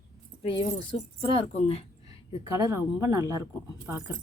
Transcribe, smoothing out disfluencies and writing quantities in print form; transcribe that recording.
அப்புறம் இவங்க சூப்பராக இருக்குங்க. இது கலர் ரொம்ப நல்லாயிருக்கும் பார்க்குறதுக்கு.